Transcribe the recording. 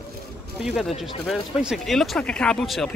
But you get the gist of it. It's basically, it looks like a car boot sale.